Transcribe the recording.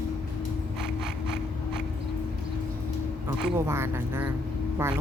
เอาคือบ่หว่านล่ะนาง หว่านล